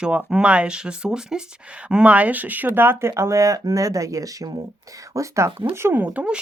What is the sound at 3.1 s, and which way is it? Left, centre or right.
Speech, right.